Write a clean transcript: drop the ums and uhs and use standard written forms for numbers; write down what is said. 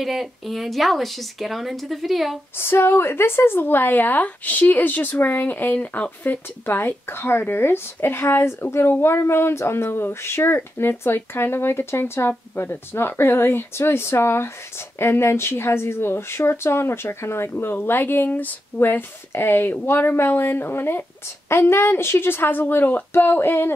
It. And yeah, let's just get on into the video. So this is Leia. She is just wearing an outfit by Carter's. It has little watermelons on the little shirt, and it's like kind of like a tank top, but it's not really. It's really soft. And then she has these little shorts on, which are kind of like little leggings with a watermelon on it. And then she just has a little bow in.